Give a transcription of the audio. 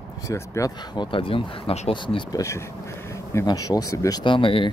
Все спят, вот один нашелся не спящий и нашел себе штаны.